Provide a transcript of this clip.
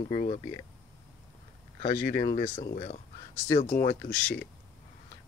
Grew up yet. Because you didn't listen well. Still going through shit.